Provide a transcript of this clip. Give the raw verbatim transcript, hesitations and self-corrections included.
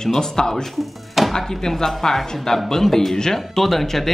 Nostálgico. Aqui temos a parte da bandeja, toda antiaderente.